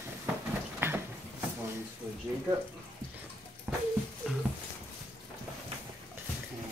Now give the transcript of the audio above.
This one's for Jacob.